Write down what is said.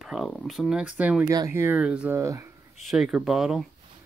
Problem. So next thing we got here is a shaker bottle.